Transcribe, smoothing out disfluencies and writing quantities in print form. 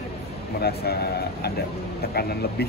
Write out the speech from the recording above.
Merasa ada tekanan lebih.